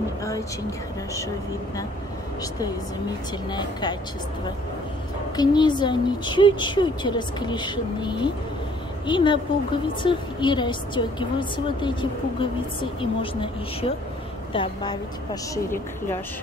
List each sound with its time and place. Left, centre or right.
0.2 s speech: centre
3.4 s a woman's voice: centre
5.3 s a woman's voice: centre